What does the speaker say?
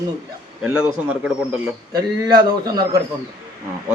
ഒന്നുമില്ല. എല്ലാ ദിവസവും നറുക്കെടുപ്പുണ്ടല്ലോ. എല്ലാ ദിവസവും നറുക്കെടുപ്പുണ്ട്.